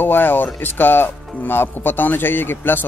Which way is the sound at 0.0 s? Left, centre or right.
Left.